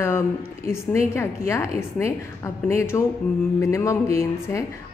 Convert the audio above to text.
इसने क्या किया, इसने अपने जो मिनिमम गेन्स हैं।